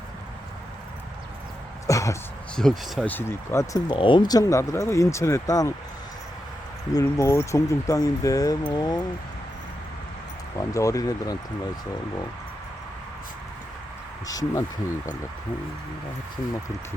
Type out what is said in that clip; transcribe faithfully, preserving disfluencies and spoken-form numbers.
저기 자신 있고 하여튼 뭐 엄청나더라고. 인천의 땅 이걸 뭐 종중 땅인데 뭐 완전 어린애들한테 해서 뭐 십만 평인가 몇 평인가 하여튼 막 그렇게.